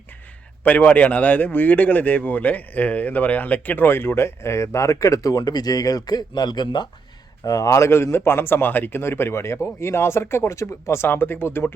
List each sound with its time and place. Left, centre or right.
0.6 s speech: centre; by 6.8 s left
7.4 s speech: left